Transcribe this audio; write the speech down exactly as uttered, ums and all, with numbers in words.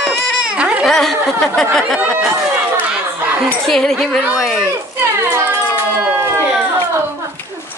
You can't even wait.